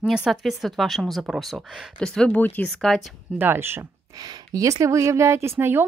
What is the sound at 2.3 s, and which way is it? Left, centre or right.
Speech, left.